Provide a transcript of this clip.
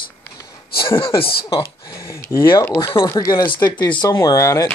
So, yep, we're going to stick these somewhere on it.